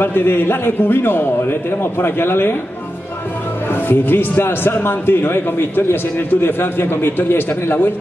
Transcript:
Parte de Lale Cubino, le tenemos por aquí a Lale. Ciclista salmantino, con victorias en el Tour de Francia, con victorias también en la Vuelta.